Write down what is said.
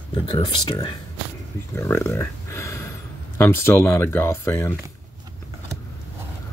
The Gerfster. You can go right there. I'm still not a goth fan.